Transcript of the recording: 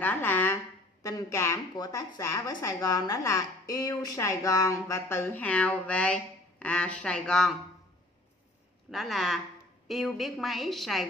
Đó là tình cảm của tác giả với Sài Gòn, đó là yêu Sài Gòn và tự hào về Sài Gòn. Đó là yêu biết mấy Sài.